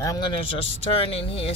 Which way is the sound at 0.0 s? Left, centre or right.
Centre.